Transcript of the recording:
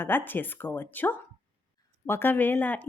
చేసుకోవచ్చు. ఒకవేళ.